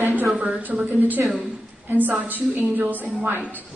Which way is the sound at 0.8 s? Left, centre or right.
Right.